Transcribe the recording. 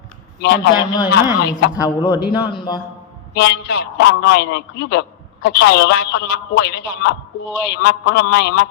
แม่น คันช้างน้อยมานี่สิเข้าโลดเด้เนาะ แม่นบ่ แม่นค่ะ ช้างน้อยนี่คือแบบคล้ายๆ แบบว่าเพิ่นมักกล้วยไหมคะ มักกล้วย มักผลไม้ มัก